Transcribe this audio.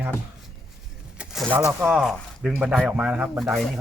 ครับ เสร็จแล้วเราก็ดึงบันไดออกมานะครับ บันไดนี่